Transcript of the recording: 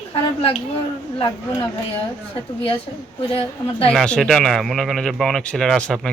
খারাপ লাগবো লাগবো না ভাইয়া, সে তো বিয়া করে আমার দায়িত্ব। না সেটা না, মনে করেন যে বা অনেক ছেলেরা আছে আপনাকে।